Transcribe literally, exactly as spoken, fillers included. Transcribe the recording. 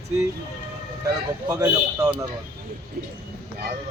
చాలా గొప్పగా చెప్తా ఉన్నారు వాళ్ళు.